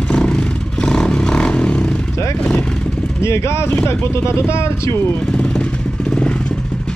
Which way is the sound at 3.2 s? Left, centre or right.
Left.